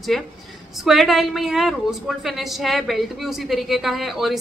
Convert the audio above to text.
Square dial में है, rose gold finish है, बेल्ट भी उसी तरीके का है और।